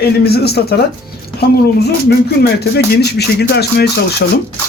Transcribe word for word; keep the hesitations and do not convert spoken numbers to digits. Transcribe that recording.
Elimizi ıslatarak hamurumuzu mümkün mertebe geniş bir şekilde açmaya çalışalım.